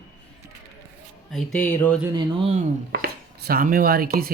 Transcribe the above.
అయితే ఈరోజు నేను స్వామివారికి.